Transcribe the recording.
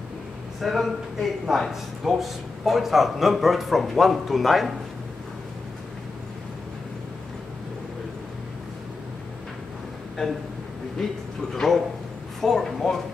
7, 8, 9. Those points are numbered from 1 to 9. And we need to draw 4 more.